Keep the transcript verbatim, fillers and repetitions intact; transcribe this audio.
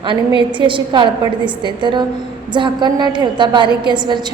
आणि मेथी अशी काळपट दिसते. तर झाकण न ठेवता बारीक गॅसवर.